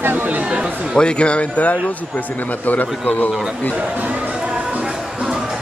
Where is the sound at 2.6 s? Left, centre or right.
Left.